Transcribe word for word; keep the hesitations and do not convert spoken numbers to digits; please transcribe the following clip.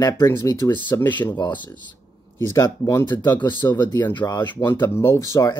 That brings me to his submission losses. He's got one to Douglas Silva de Andrade, one to Movsar.